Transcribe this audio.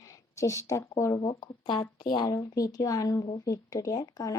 চেষ্টা করব খুব তাড়াতাড়ি আরও ভিডিও আনবো ভিক্টোরিয়ার, কারণ।